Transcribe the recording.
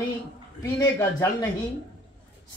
पीने का जल नहीं।